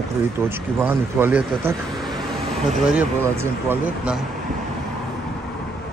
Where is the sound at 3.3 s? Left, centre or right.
Centre.